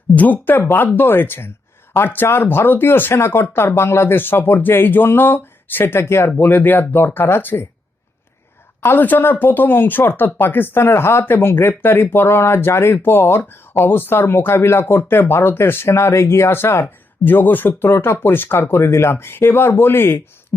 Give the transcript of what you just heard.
ঝুঁকতে বাধ্য হয়েছেন। আর চার ভারতীয় সেনাকর্তার বাংলাদেশ সফর যে এই জন্য, সেটা কি আর বলে দেওয়ার দরকার আছে? আলোচনার প্রথম অংশ অর্থাৎ পাকিস্তানের হাত এবং গ্রেপ্তারি পরোয়ানা জারির পর অবস্থার মোকাবিলা করতে ভারতের সেনার এগিয়ে আসার যোগসূত্রটা পরিষ্কার করে দিলাম। এবার বলি,